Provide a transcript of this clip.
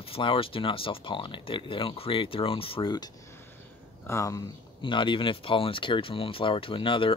Flowers do not self-pollinate. They don't create their own fruit. Not even if pollen is carried from one flower to another.